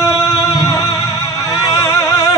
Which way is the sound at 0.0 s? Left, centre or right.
Left.